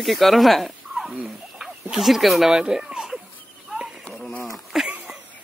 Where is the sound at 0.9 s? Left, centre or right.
Centre.